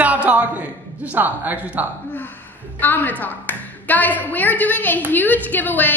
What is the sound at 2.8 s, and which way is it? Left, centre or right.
A woman's voice, left.